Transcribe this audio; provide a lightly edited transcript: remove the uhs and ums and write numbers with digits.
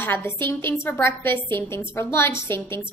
Have the same things for breakfast, same things for lunch, same things